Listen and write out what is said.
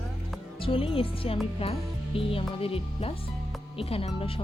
চলেই এসছি আমি প্রায়। এই আমাদের রেড প্লাস, এখানে আমরা।